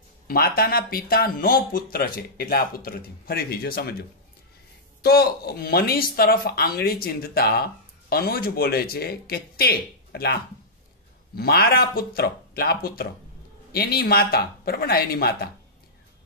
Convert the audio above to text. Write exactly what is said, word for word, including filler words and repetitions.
માતાના પિતાનો પુત્ર છે, એટલે આ પુત્ર થયું. ફરીથી જો સમજો તો મનીષ તરફ આંગળી ચીંધતા અનુજ બોલે છે કે તે, એટલે આ મારા પુત્ર, એટલે આ પુત્ર, એની માતા, બરાબર ને, એની માતા.